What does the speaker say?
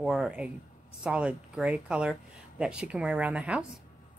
Or a solid gray color that she can wear around the house.